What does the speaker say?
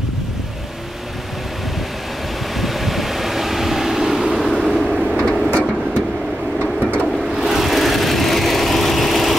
(no speech)